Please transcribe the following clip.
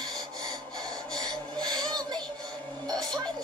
Help me! Find